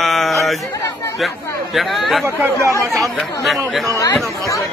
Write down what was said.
Hwɛ, hwɛ, hwɛ. Hwɛ, hwɛ, hwɛ.